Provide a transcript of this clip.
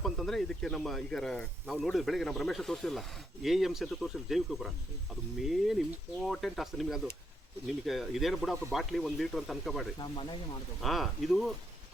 ಅಂತಂದರೆ ಇದಕ್ಕೆ ನಮ್ಮ ಈಗ ನಾವು ನೋಡಿದ್ರೆ ಬೆಳಗ್ಗೆ ನಮ್ಮ ರಮೇಶ ತೋರಿಸಿಲ್ಲ, AMC ಅಂತ ತೋರಿಸಿಲ್ಲ, ಜೈವಿಕ ಗೊಬ್ಬರ. ಅದು ಮೇನ್ ಇಂಪಾರ್ಟೆಂಟ್ ಅಷ್ಟು ನಿಮಗೆ. ಅದು ನಿಮಗೆ ಇದೇನು ಬಿಡಪ್ಪ ಬಾಟ್ಲಿ 1 ಲೀಟ್ರ್ ಅಂತ ಅನ್ಕೋಬೇಡ್ರಿ. ನಾವು ಮನೆಗೆ ಮಾಡ್ಬೇಕು. ಹಾಂ, ಇದು.